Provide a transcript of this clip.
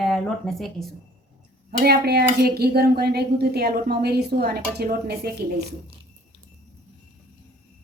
લોટને શેકીશું. હવે આપણે આ જે ઘી ગરમ કરીને રાખ્યું હતું તે આ લોટમાં ઉમેરીશું અને પછી લોટને શેકી લઈશું.